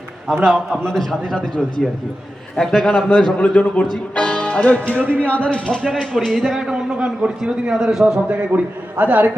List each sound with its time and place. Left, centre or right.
0.3 s a man's voice: centre
2.6 s a man's voice: centre
2.9 s speech: left
5.0 s a man's voice: right
5.3 s a man's voice: left; by 6.5 s centre
6.7 s a man's voice: centre
8.3 s a man's voice: right